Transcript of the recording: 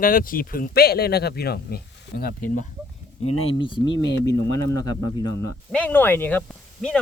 กันก็ขี้ผึ้งเป๊ะเลยนะครับ พี่น้องนี่นะครับเห็นบ่ อยู่ในมีสิมีแม่บินออกมานำเนาะครับเนาะพี่น้องเนาะแมงน้อยนี่ครับมี